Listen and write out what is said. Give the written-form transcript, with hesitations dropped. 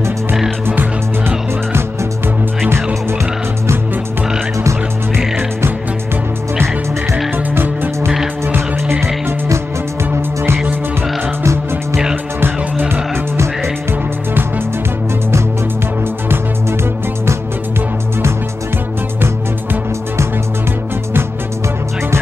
Man full of power. I know a world full of fear. Madman, a man full of hate. This world, I don't know her fate. I